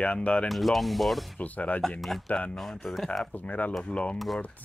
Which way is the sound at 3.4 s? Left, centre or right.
Left.